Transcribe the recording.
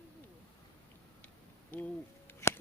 Pou.